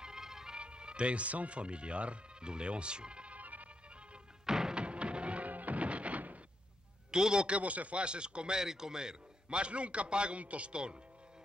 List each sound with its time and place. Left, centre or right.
0.0 s music: centre
0.6 s speech: right
3.3 s music: right
4.5 s music: centre
4.7 s music: right
5.5 s music: right
5.8 s music: right
7.1 s speech: right
7.4 s speech: right
8.0 s a man's voice: right
8.5 s a man's voice: right
9.6 s a man's voice: right
10.4 s speech: right
10.7 s a man's voice: right